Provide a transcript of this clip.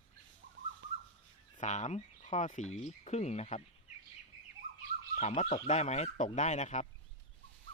3 ข้อสีครึ่งนะครับ ถามว่าตกได้ไหมตกได้นะครับ